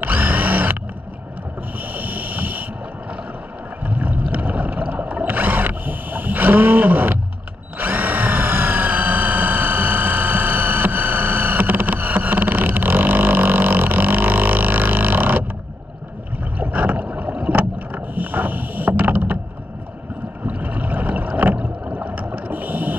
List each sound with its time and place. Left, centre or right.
0.0 s drill: right
2.0 s vehicle: right
3.8 s a sound: right
5.2 s wild animals: right
7.8 s a sound: right
16.5 s boat: right
20.4 s boat: right